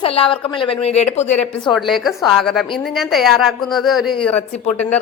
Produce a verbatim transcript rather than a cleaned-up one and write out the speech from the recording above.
എല്ലാവർക്കും ഇലവൻ മീഡിയയുടെ പുതിയൊരു എപ്പിസോഡിലേക്ക് സ്വാഗതം. ഇന്ന് ഞാൻ തയ്യാറാക്കുന്നത് ഒരു ഇറച്ചിപ്പുട്ടിന്റെ.